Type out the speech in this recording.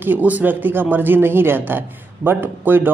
कि उस व्यक्ति का मर्जी नहीं रहता है, बट कोई।